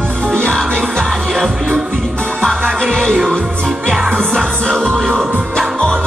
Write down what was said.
Я дыханием любви отогрею тебя, зацелую.